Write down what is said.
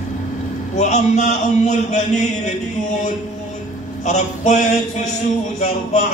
وأما أم البنين تقول ربيت سود 4.